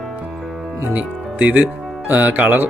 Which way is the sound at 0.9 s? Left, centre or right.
Right.